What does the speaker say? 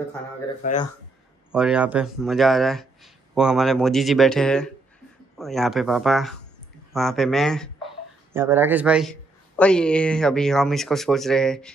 खाना वगैरह खाया और यहाँ पे मज़ा आ रहा है। वो हमारे मोदी जी बैठे हैं और यहाँ पे पापा, वहाँ पे मैं, यहाँ पे राकेश भाई, और ये अभी हम इसको सोच रहे हैं।